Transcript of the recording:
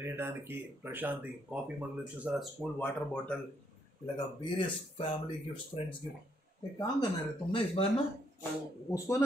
వినడానికి ప్రశాంతి కాఫీ మగ్గులు చూసారా, school water bottle, ఇలాగా various family gifts, friends gift. एक काम करना है तुम ना इस बार ना उसको ना।